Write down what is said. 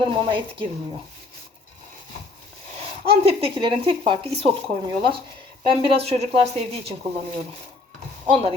Ona et girmiyor. Antep'tekilerin tek farkı isot koymuyorlar. Ben biraz çocuklar sevdiği için kullanıyorum. Onların.